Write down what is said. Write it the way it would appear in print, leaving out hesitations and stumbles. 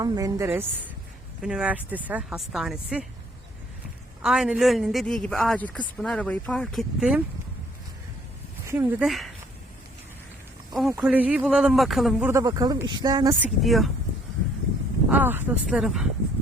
Menderes Üniversitesi Hastanesi. Aynı Löl'ün dediği gibi acil kısmına arabayı park ettim. Şimdi de onkolojiyi bulalım bakalım. Burada bakalım işler nasıl gidiyor. Ah dostlarım.